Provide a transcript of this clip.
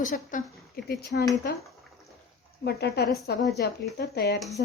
बघू शकता किती छान इथं बटाटा रस्सा भाजी आपली इथं तयार झाली.